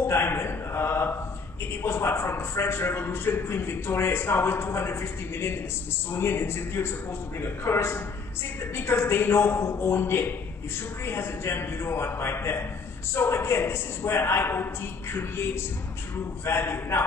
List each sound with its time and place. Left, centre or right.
0.0 s a sound: left
1.8 s a man's voice: left
6.1 s a man's voice: left